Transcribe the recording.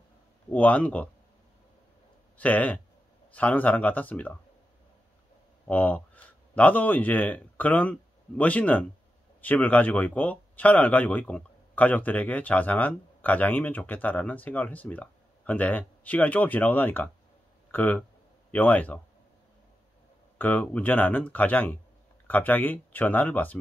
우아한 곳에 사는 사람 같았습니다. 나도 이제 그런 멋있는 집을 가지고 있고 차량을 가지고 있고 가족들에게 자상한 가장이면 좋겠다라는 생각을 했습니다. 근데 시간이 조금 지나고 나니까 그 영화에서 그 운전하는 가장이 갑자기 전화를 받습니다.